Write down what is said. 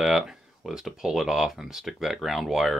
That was to pull it off and stick that ground wire.